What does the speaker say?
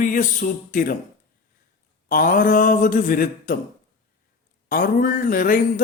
சூத்திரம் ஆறாவது விருத்தம். அருள் நிறைந்த.